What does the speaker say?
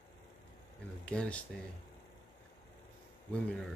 In Afghanistan, women are